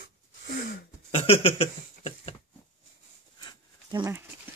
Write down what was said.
ใช่ไหม